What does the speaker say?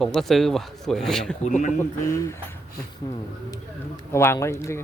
ผมก็ซื้อว่ะสวย อย่างคุณมัน วางไว้